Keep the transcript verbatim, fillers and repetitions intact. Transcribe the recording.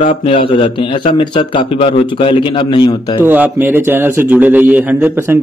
आप निराश हो जाते हैं। ऐसा मेरे साथ काफी बार हो चुका है, लेकिन अब नहीं होता है। तो आप मेरे चैनल से जुड़े रहिए, हंड्रेड परसेंट।